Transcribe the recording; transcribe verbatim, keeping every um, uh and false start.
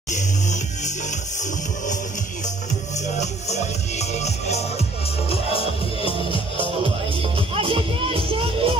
А теперь все.